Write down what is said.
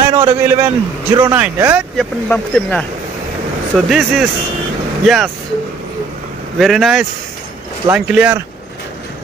No, 11:09. Ya pynbam ktien nga. So this is, yes, very nice, line clear.